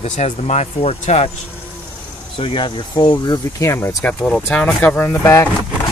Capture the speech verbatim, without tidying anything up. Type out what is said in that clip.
This has the MyFord Touch, so you have your full rear view camera. It's got the little tonneau cover in the back.